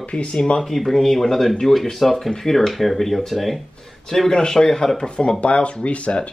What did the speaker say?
PCMonkey bringing you another do-it-yourself computer repair video today. Today we're going to show you how to perform a BIOS reset.